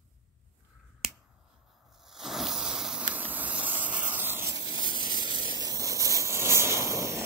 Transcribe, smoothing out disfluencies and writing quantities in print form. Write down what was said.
(no speech)